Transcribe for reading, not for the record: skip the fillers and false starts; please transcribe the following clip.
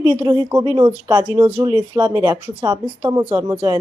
বিদ্রোহী কবি কাজী নজরুল ইসলামের 126তম জন্মজয়ন্তী।